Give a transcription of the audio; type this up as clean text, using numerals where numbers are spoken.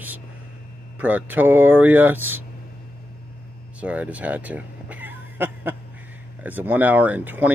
Pretorius. Sorry, I just had to. It's a 1 hour and 20.